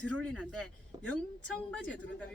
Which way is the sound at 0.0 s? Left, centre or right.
Centre.